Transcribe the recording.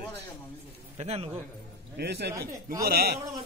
పెద్ద నువ్వు. నువ్వురా.